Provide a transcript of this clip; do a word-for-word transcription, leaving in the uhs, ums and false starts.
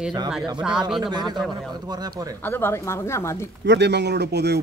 ഷാബി എന്ന് മാത്രമേ പറയാവൂ. അത് പറഞ്ഞാൽ പോരെ? അത് പറ- പറഞ്ഞാൽ മതി. മാധ്യമങ്ങളോട് പൊതുവെ.